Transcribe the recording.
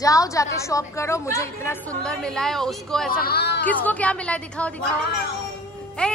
जाओ जाके शॉप करो, मुझे इतना सुंदर मिला है उसको ऐसा। किसको क्या मिला है दिखाओ दिखाओ।